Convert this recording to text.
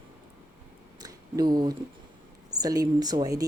ดู สลิมสวยดี